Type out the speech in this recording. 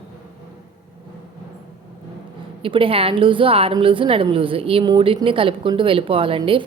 ఇప్పుడు hand loose, arm loose, నడుము loose ఈ మూడింటిని కలుపుకుంటూ వెళ్ళిపోవాలండి.